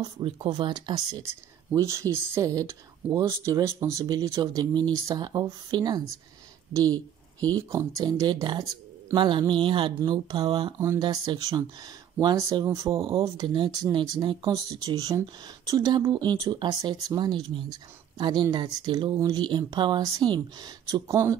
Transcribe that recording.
Recovered assets, which he said was the responsibility of the Minister of Finance. He contended that Malami had no power under Section 174 of the 1999 Constitution to dabble into asset management, adding that the law only empowers him to